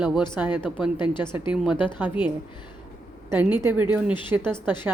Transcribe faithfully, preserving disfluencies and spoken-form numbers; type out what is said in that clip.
Lovers आहेत पण त्यांच्यासाठी मदत हवी आहे, त्यांनी ते व्हिडिओ निश्चितच तशा.